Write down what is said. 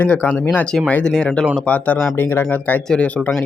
எங்கக்கா அந்த மீனாட்சியும் மைதிலியும் ரெண்டில் ஒன்று பார்த்துறேன் அப்படிங்கிறாங்க. அது கைத்தறியை சொல்கிறாங்க.